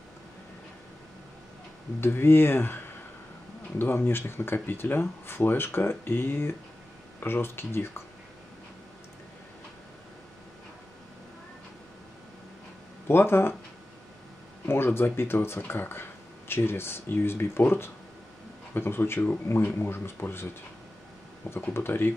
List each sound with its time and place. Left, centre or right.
2.0 s speech: left
13.1 s speech: left
15.1 s speech: left
21.5 s speech: left